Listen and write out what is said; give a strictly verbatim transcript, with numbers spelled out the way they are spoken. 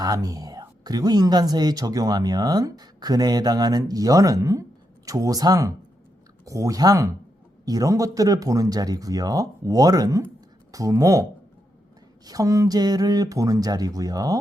감이에요. 그리고 인간사에 적용하면 근에 해당하는 연은 조상, 고향 이런 것들을 보는 자리고요. 월은 부모, 형제를 보는 자리고요.